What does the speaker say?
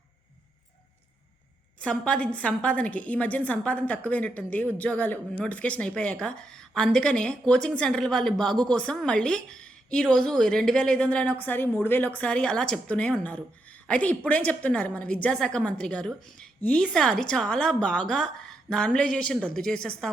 సంపాదనకి ఈ మధ్యన సంపాదన తక్కువైనట్టుంది ఉద్యోగాలు నోటిఫికేషన్ అయిపోయాక. అందుకనే కోచింగ్ సెంటర్ల వాళ్ళు బాగు కోసం మళ్ళీ ఈరోజు 2500 అయినా ఒకసారి, 3000 ఒకసారి అలా చెప్తూనే ఉన్నారు. అయితే ఇప్పుడేం చెప్తున్నారు మన విద్యాశాఖ మంత్రి గారు, ఈసారి చాలా బాగా నార్మలైజేషన్ రద్దు చేసేస్తాము.